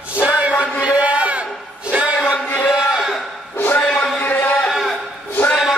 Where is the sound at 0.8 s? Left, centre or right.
Right.